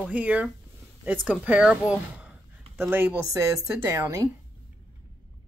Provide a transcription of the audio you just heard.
Here, it's comparable, the label says, to Downy.